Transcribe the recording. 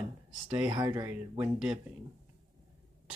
Stay hydrated when dipping.